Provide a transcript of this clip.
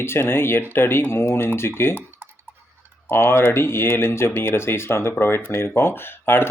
Kitchen 8 அடி 3 இன்ச்சுக்கு 6 அடி 7 இன்ச்சு அப்படிங்கிற சைஸில் வந்து ப்ரொவைட் பண்ணியிருக்கோம். அடுத்து.